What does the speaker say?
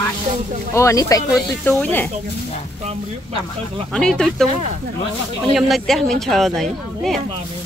អូអានេះប៉ែកគួរទូចទូចនេះអានេះទូចទូចខ្ញុំនៅផ្ទះមានច្រើនហើយនេះ។